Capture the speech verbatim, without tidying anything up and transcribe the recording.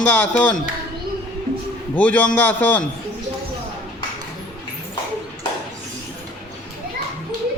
আসন, ভুজঙ্গাসন।